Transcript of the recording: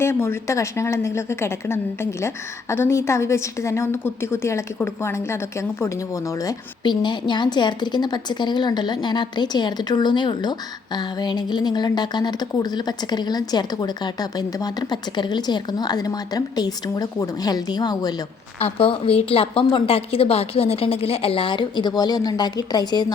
മുഴുത്ത കഷ്ണങ്ങൾ എന്തെങ്കിലുമൊക്കെ കിടക്കണമെന്നുണ്ടെങ്കിൽ അതൊന്ന് ഈ തവി വെച്ചിട്ട് തന്നെ ഒന്ന് കുത്തി കുത്തി ഇളക്കി കൊടുക്കുവാണെങ്കിൽ അതൊക്കെ അങ്ങ് പൊടിഞ്ഞു പോന്നോളുവേ. പിന്നെ ഞാൻ ചേർത്തിരിക്കുന്ന പച്ചക്കറികളുണ്ടല്ലോ, ഞാൻ അത്രേ ചേർത്തിട്ടുള്ളൂ എന്നേ ഉള്ളൂ. വേണമെങ്കിൽ നിങ്ങൾ ഉണ്ടാക്കാൻ നേരത്ത് കൂടുതൽ പച്ചക്കറികൾ ചേർത്ത് കൊടുക്കാം കേട്ടോ. അപ്പോൾ എന്തുമാത്രം പച്ചക്കറികൾ ചേർക്കുന്നു അതിന് മാത്രം ടേസ്റ്റും കൂടെ കൂടും, ഹെൽത്തിയും ആവുമല്ലോ. അപ്പോൾ വീട്ടിലപ്പം ഉണ്ടാക്കിയത് ബാക്കി വന്നിട്ടുണ്ടെങ്കിൽ എല്ലാവരും ഇതുപോലെ ഒന്ന് ഉണ്ടാക്കി ട്രൈ ചെയ്ത്.